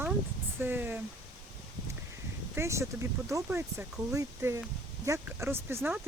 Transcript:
Це те, що тобі подобається, коли ти як розпізнати.